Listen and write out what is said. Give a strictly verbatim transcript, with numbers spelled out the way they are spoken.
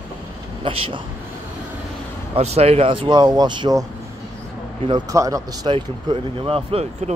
Bless you. I'd say that as well whilst you're, you know, cutting up the steak and putting it in your mouth. Look, could have.